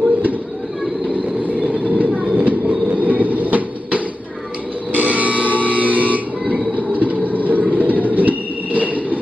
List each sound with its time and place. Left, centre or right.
1.4 s vehicle: right
2.0 s train: right
2.7 s train: right
4.9 s fire alarm: right
5.7 s train: right